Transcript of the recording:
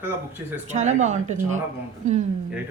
Book చేసేసుకోండి. చాలా బాగుంటుంది. చాలా బాగుంటుంది.